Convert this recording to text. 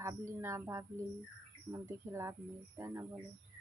ভাবলি না ভাবলি আমার দেখে লাভ নেই, তাই না বলো?